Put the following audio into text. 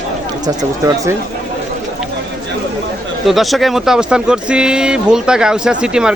আচ্ছা আচ্ছা, বুঝতে পারছি। তো দর্শক, এই মুহূর্তে অবস্থান করছি ভুলতা গাউসিয়া সিটি।